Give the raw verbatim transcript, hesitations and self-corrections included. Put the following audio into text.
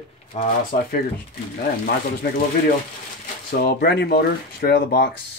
Uh, so I figured, man, might as well just make a little video. So brand new motor, straight out of the box.